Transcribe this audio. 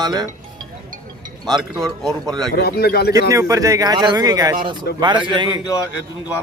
माल है, मार्केट और ऊपर जाएगी। कितने ऊपर जाएगा? 1000 होंगे क्या आज? 1200 जाएंगे। एक दिन के बाद।